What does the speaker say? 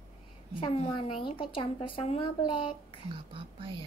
Sama warnanya kecampur sama black. Nggak apa-apa ya.